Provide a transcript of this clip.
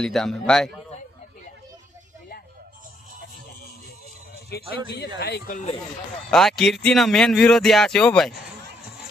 લીધા અમે ભાઈ. આ કીર્તિના મેન વિરોધી આ છે હો ભાઈ.